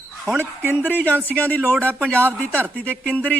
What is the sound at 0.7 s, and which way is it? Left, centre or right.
Speech, left.